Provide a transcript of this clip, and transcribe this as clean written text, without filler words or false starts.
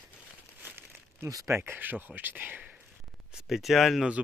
Ну, спека, що хочете. Спеціально.